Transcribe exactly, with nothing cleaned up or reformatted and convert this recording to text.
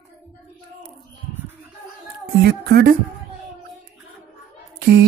Liquid की।